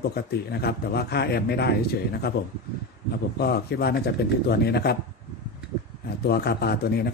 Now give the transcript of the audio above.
ปกตินะครับ แต่ว่าค่าแอมป์ไม่ได้เฉยๆนะครับผม ผมก็คิดว่าน่าจะเป็นที่ตัวนี้นะครับ ตัว capa ตัวนี้นะ